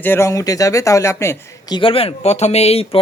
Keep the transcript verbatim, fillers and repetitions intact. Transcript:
যে রং উঠে যাবে, তাহলে আপনি কি করবেন, প্রথমে এই।